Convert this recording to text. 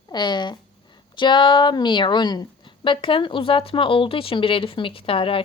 Cami'un. Bakın uzatma olduğu için bir elif miktarı.